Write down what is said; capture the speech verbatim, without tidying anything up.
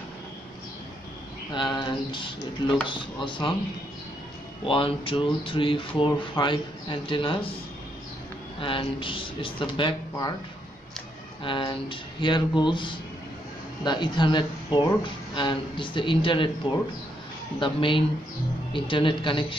And it looks awesome. One, two, three, four, five antennas, and it's the back part. And here goes the Ethernet port, and this is the internet port, the main internet connection.